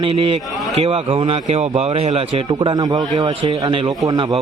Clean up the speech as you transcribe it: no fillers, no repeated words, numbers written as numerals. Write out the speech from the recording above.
લઈએ કેવા ઘઉંના કેવા ભાવ રહેલા છે, ટુકડાના ભાવ કેવા છે અને લોકોના ભાવ.